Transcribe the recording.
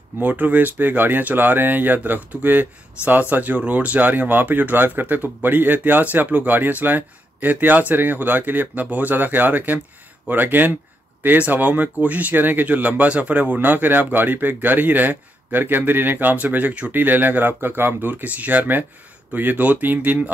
Motorways पे गाड़ियाँ चला रहे हैं या दरख्तों के साथ साथ जो रोड्स जा रही हैं वहाँ पे जो ड्राइव करते हैं, तो बड़ी एहतियात से आप लोग गाड़ियाँ चलाएँ, एहतियात से रहें, खुदा के लिए अपना बहुत ज़्यादा ख्याल रखें। और अगेन तेज़ हवाओं में कोशिश करें कि जो लंबा सफ़र है वो ना करें, आप गाड़ी पे घर ही रहें, घर के अंदर ही रहें, काम से बेशक छुट्टी ले लें अगर आपका काम दूर किसी शहर में, तो ये 2-3 दिन।